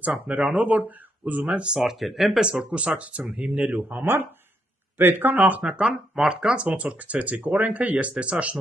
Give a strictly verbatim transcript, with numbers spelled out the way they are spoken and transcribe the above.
Նրանով, որ ուզում են սարքել։ Էնպես որ կուսակցություն հիմնելու համար պետք է նախնական մարդկանց, ոնց որ գցեցիք օրենքը, ես տեսա։